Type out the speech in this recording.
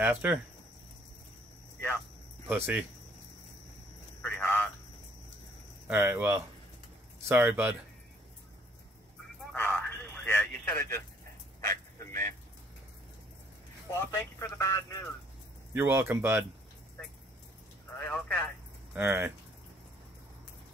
After? Yeah. Pussy. Pretty hot. Alright, well, sorry, bud. Ah, yeah, you should have just texted me. Well, thank you for the bad news. You're welcome, bud. Okay. Alright.